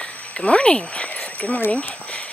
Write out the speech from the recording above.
Good morning. Good morning.